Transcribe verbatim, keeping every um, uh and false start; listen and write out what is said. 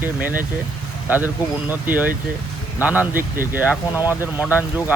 মেনেছে, তাদের খুব উন্নতি হয়েছে নানান দিক থেকে। এখন আমাদের মডার্ন যুগ।